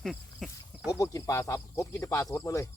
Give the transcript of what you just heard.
กบบ่กินปลาสับกบกินแต่ปลาสดมาเลย